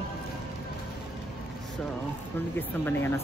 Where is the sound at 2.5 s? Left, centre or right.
Centre.